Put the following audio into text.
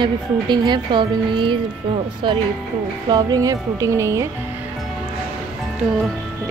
अभी फ्रूटिंग है, फ्लावरिंग नहीं है, सॉरी फ्लावरिंग है, फ्रूटिंग नहीं है। तो।